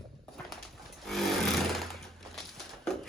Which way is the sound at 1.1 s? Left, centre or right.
Centre.